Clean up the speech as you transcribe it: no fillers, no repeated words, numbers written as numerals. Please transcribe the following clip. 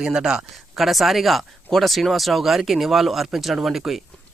జరిగిందట. కడసారిగా కోట శ్రీనివాసరావు గారికి నివాళులు అర్పించినటువంటి.